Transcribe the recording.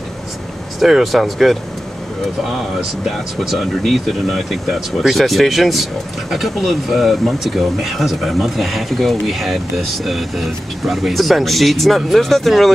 Stereo sounds good. Of Oz, that's what's underneath it, and I think that's what's preset stations. A couple of months ago, man, was it about a month and a half ago, we had this the Broadway. It's a bench seat. It's not, there's nothing really.